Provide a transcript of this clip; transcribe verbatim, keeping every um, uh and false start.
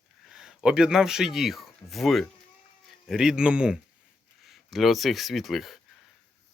Об'єднавши їх в рідному для оцих світлих.